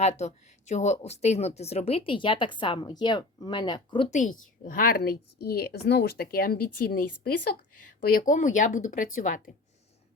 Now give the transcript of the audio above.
Багато чого встигнути зробити. Я так само. Є в мене крутий, гарний і, знову ж таки, амбіційний список, по якому я буду працювати.